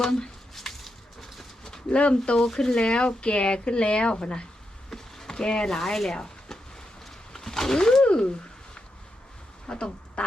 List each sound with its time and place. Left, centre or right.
0.0 s a sound: centre
1.9 s speech: left
2.3 s speech: centre
4.9 s speech: centre
6.1 s a sound: centre
9.6 s speech: left